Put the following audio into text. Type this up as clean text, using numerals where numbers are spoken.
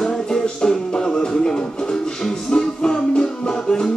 Надежды мало в нем, в жизни вам не надо.